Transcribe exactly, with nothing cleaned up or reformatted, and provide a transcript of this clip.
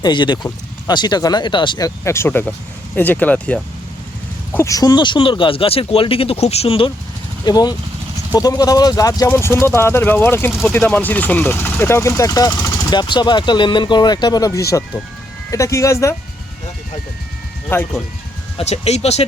এই যে দেখুন, আশি টাকা না, এটা একশো টাকা। এই যে ক্যালাথিয়া, খুব সুন্দর সুন্দর গাছ, গাছের কোয়ালিটি কিন্তু খুব সুন্দর। এবং প্রথম কথা বলো, গাছ যেমন সুন্দর তাদের ব্যবহার কিন্তু প্রতিটা মানুষেরই সুন্দর। এটাও কিন্তু একটা ব্যবসা বা একটা লেনদেন করবার একটা মানে বিশেষত্ব। এটা কি গাছ দা? থাইকন। আচ্ছা, এই পাশে।